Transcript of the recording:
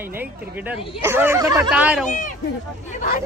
नहीं, क्रिकेटर तो बता रहा हूँ।